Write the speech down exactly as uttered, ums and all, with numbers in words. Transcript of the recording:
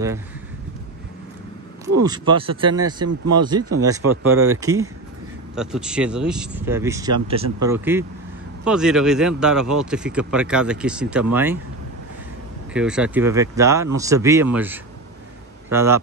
O espaço até não é assim muito mauzito, um gajo pode parar aqui. Está tudo cheio de lixo, está visto, já muita gente parou aqui. Pode ir ali dentro, dar a volta e fica parcado aqui assim também. Que eu já estive a ver que dá, não sabia, mas já dá.